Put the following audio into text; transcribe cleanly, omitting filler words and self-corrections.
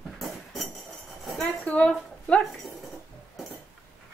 Isn't that cool? Look.